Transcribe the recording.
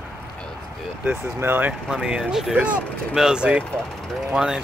Let's do it. This is Miller. Let me introduce Millsy. Want to